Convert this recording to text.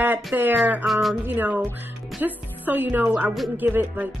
There, you know, just so you know, I wouldn't give it like